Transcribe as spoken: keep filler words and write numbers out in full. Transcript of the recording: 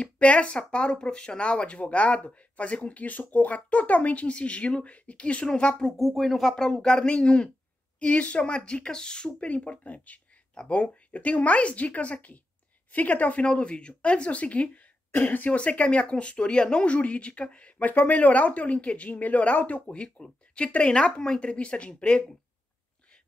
E peça para o profissional, advogado, fazer com que isso corra totalmente em sigilo e que isso não vá para o Google e não vá para lugar nenhum. Isso é uma dica super importante, tá bom? Eu tenho mais dicas aqui. Fique até o final do vídeo. Antes de eu seguir, se você quer minha consultoria não jurídica, mas para melhorar o teu LinkedIn, melhorar o teu currículo, te treinar para uma entrevista de emprego,